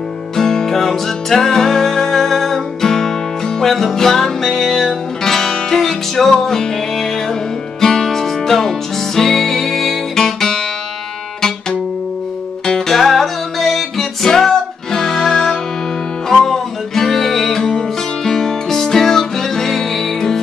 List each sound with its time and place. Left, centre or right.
0.4 s music: centre
12.6 s music: centre
12.9 s music: centre